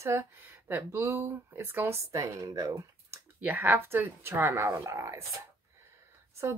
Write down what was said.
That blue is gonna stain though. You have to try them out on the eyes. So